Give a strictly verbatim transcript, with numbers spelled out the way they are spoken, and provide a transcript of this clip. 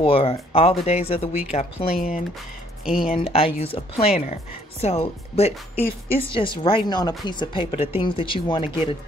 For all the days of the week, I plan and I use a planner. So, but if it's just writing on a piece of paper the things that you want to get